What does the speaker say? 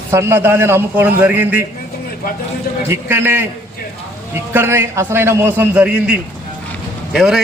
సన్న ధాన్యాన్ని అమ్ముకోవడం జరిగింది. ఇక్కడనే అసలైన మోసం జరిగింది. ఎవరైతే